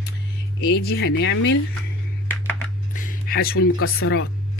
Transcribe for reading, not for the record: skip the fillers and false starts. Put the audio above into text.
ادي هنعمل حشو المكسرات.